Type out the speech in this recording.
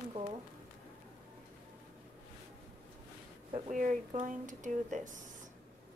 But we are going to do this.